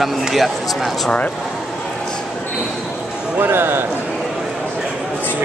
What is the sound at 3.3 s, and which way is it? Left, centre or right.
Speech, right.